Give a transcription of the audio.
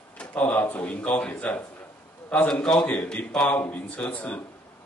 到达左营高铁站，搭乘高铁0850车次。